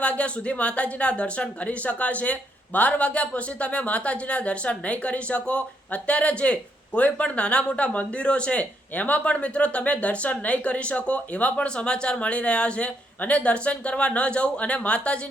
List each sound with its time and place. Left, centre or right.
0.0 s speech: left